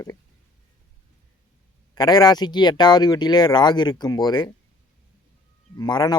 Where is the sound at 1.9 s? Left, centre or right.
Centre.